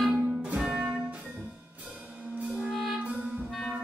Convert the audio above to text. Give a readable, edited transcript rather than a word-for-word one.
(no speech)